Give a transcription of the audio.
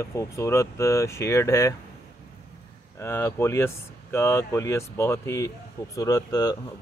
खूबसूरत शेड है कोलियस का। कोलियस बहुत ही खूबसूरत।